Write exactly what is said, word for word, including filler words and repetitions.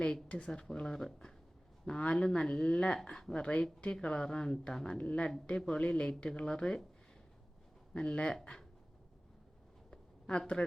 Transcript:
Light surf colour. നാലും നല്ല variety കളറാണ് കേട്ടോ. നല്ല അടിപൊളി ലൈറ്റ് കളറ്, നല്ല അത്ര.